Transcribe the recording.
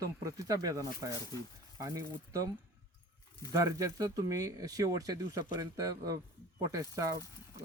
उत्तम प्रतीचा बेदाणा तयार होईल आणि उत्तम दर्जाचं तुम्ही शेवटच्या दिवसापर्यंत पोटॅशचा.